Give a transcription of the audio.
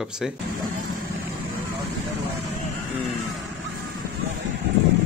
कब से?